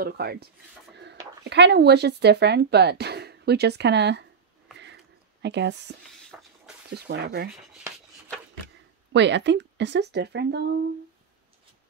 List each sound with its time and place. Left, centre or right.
0.0 s speech: right
5.4 s speech: right
6.3 s a sound: centre
6.9 s speech: right
9.1 s speech: right